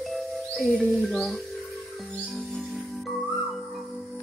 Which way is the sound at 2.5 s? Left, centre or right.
Centre.